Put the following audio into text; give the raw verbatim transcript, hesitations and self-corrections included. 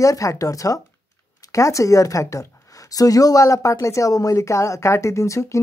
Year factor छ, कहाँ छ year factor? So यो वाला पार्टलाई चाहिँ अब मैले का काटिदिन्छु किन।